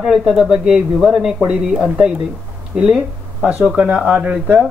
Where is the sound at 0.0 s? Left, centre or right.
Centre.